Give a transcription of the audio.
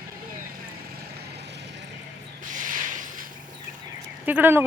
तिकडं नको.